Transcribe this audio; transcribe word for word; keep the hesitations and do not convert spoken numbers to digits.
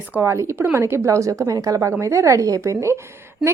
చేసుకోవాలి. ఇప్పుడు మనకి బ్లౌజ్ యొక్క వెనకాల భాగం అయితే రెడీ అయిపోయింది.